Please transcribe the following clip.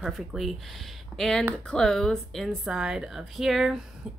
Perfectly and close inside of here.